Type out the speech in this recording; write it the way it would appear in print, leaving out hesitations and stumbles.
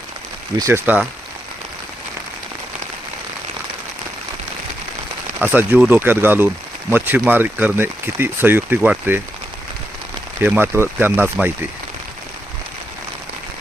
विशेषतः असा जीव धोक्यात घालून मच्छीमारी करणे किती संयुक्तिक वाटते हे मात्र त्यांनाच माहिती.